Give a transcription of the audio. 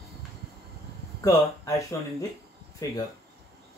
curve as shown in the figure.